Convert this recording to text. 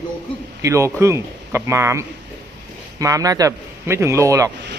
กิโลครึ่งกับม้าม ม้ามน่าจะไม่ถึงโลหรอก